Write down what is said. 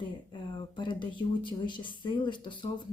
Передають вищі сили стосовно.